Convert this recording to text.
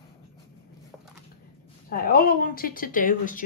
So all I wanted to do was